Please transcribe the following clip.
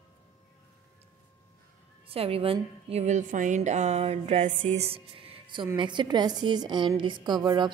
So everyone, you will find dresses, so maxi dresses and this cover up.